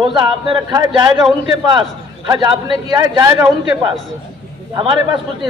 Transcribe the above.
रोजा आपने रखा है, जाएगा उनके पास। हज आपने किया है, जाएगा उनके पास। हमारे पास कुछ नहीं।